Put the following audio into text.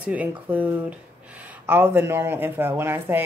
To include all the normal info. When I say